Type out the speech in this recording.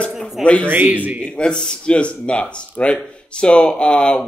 Crazy. That's just nuts, right? So.